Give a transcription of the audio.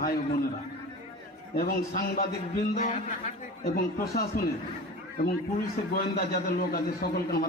ভাই ও বোনেরা এবং সাংবাদিক বৃন্দ এবং প্রশাসনের এবং পুলিশের গোয়েন্দা যাদের লোক আছে সকলকে আমার।